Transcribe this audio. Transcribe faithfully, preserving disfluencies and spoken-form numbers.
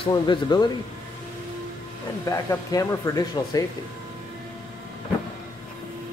Excellent visibility and backup camera for additional safety.